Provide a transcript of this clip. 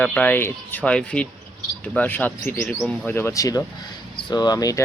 প্রায় 6 ফিট বা 7 ফিট এরকম হয়তো বা ছিল। সো আমি এটা